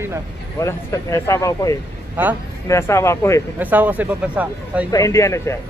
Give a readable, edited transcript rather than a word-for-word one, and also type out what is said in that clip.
Wala, may asawa ko eh. Ha? May asawa ko eh. May asawa ka sa ibang bansa. Sa inyo. Sa India na siya.